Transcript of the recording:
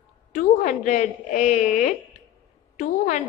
208, 200.